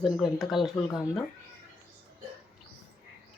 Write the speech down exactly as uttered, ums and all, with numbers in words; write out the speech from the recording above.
కూడా ఎంత కలర్ఫుల్గా ఉందో.